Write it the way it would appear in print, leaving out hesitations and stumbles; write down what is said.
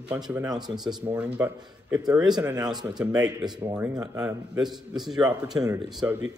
Bunch of announcements this morning, but if there is an announcement to make this morning, this is your opportunity. So